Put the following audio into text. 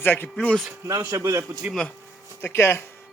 Друзяки, плюс нам ще буде потрібно таке.